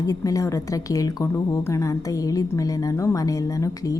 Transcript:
ಆಗಿದ್ಮೇಲೆ ಅವ್ರ ಹತ್ರ ಕೇಳಿಕೊಂಡು ಹೋಗೋಣ ಅಂತ ಹೇಳಿದ ಮೇಲೆ ನಾನು ಮನೆಯೆಲ್ಲನೂ ಕ್ಲೀನ್.